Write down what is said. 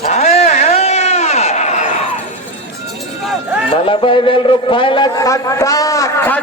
40,000 రూపాయల కట్ట.